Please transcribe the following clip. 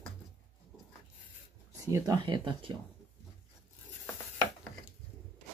Cia tá reta aqui, ó.